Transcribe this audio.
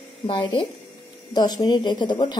বাইরে 10 মিনিট রেখে দেবো।